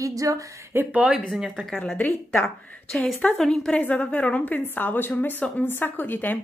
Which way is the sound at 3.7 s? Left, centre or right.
Left.